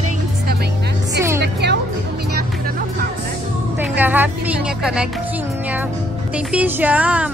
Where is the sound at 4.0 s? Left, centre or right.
Centre.